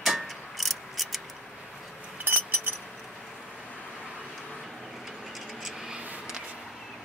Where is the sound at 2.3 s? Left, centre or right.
Right.